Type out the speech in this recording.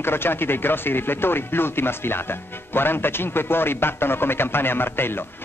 Incrociati dei grossi riflettori, l'ultima sfilata. 45 cuori battono come campane a martello.